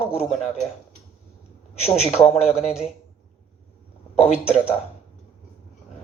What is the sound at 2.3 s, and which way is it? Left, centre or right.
Speech, centre.